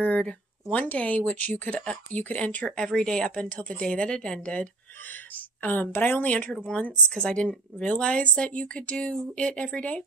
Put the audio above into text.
One day, which you could enter every day up until the day that it ended. But I only entered once because I didn't realize that you could do it every day.